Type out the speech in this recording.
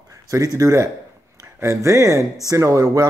So you need to do that. And then send over the